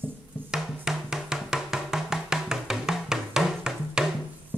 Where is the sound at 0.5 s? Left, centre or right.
Centre.